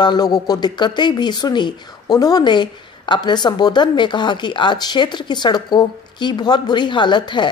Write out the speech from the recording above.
लोगों को दिक्कतें भी सुनी। उन्होंने अपने संबोधन में कहा कि आज क्षेत्र की सड़कों की बहुत बुरी हालत है।